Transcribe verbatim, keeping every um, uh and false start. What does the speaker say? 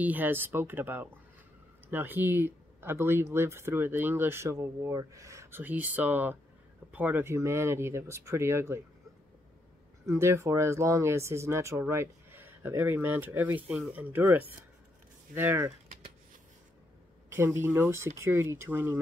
Has spoken about. Now he, I believe, lived through the English Civil War, so he saw a part of humanity that was pretty ugly. And therefore, as long as his natural right of every man to everything endureth, there can be no security to any